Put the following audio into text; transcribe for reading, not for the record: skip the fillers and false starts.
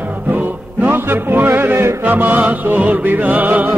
No se puede jamás olvidar.